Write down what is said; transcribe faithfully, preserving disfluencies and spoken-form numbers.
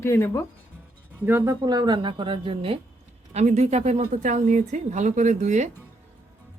উঠিয়ে নেব। জর্দা পোলাও রান্না করার জন্যে আমি দুই কাপের মতো চাল নিয়েছি, ভালো করে ধুয়ে।